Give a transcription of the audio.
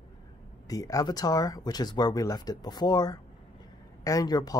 The avatar, which is where we left it before, and your